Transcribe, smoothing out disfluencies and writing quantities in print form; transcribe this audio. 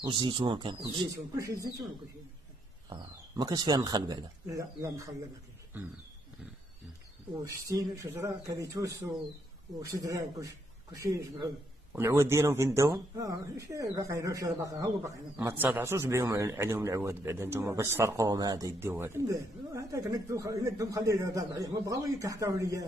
والزيتون كان كلشي. الزيتون كلشي، الزيتون كلشي. ما كانش فيها النخل بعدا؟ لا لا، نخل ما كاينش. وشتين شجرة كاليتوس وشجره وكلشي، كلشي يجمعوه. والعواد ديالهم فين داوهم؟ شي باقي هنا، شي باقي هو باقي هنا. ما تصادعتوش بهم عليهم العواد بعدا أنتم باش تفرقوهم هذا يديو هذا؟ لا، هذاك ندهم خليه ضرب عليهم، بغاو يكحكاو لي.